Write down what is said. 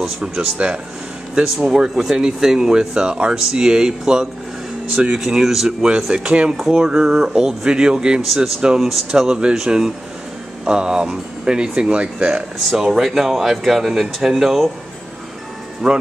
From just that. This will work with anything with a RCA plug, so you can use it with a camcorder, old video game systems, television, anything like that. So right now I've got a Nintendo running.